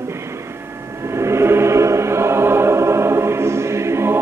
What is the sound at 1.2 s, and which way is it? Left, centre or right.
Choir, right.